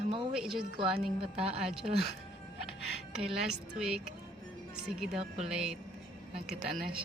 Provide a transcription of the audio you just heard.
Mauwi jud ko aning bataa jud. Kay last week sige daw ko late. Nakita na siya.